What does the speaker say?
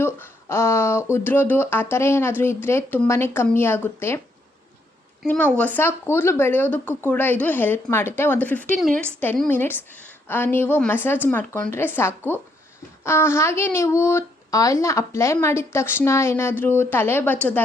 ಉದುರೋದು ಆ ಥರ ಏನಾದರೂ ಇದ್ದರೆ ತುಂಬಾ ಕಮ್ಮಿ ಆಗುತ್ತೆ. ನಿಮ್ಮ ಹೊಸ ಕೂದಲು ಬೆಳೆಯೋದಕ್ಕೂ ಕೂಡ ಇದು ಹೆಲ್ಪ್ ಮಾಡುತ್ತೆ. ಒಂದು 15 ಮಿನಿಟ್ಸ್, 10 ಮಿನಿಟ್ಸ್ ನೀವು ಮಸಾಜ್ ಮಾಡಿಕೊಂಡ್ರೆ ಸಾಕು. ಹಾಗೆ ನೀವು ಆಯಿಲ್ನ ಅಪ್ಲೈ ಮಾಡಿದ ತಕ್ಷಣ ಏನಾದರೂ ತಲೆ ಬಾಚೋದಾಗಲಿ.